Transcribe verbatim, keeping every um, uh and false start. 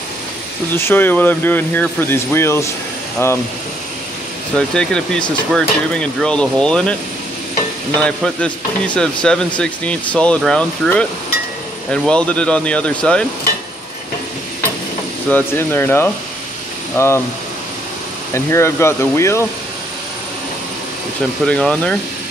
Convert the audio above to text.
So to show you what I'm doing here for these wheels, um, so I've taken a piece of square tubing and drilled a hole in it, and then I put this piece of seven sixteenths solid round through it and welded it on the other side. So that's in there now. Um, and here I've got the wheel, which I'm putting on there.